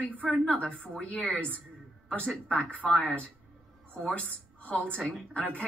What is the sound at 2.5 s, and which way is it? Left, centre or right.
A woman's voice, left.